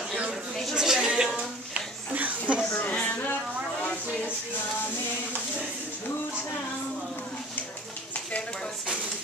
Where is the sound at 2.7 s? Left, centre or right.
Left.